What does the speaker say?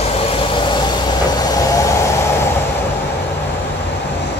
(no speech)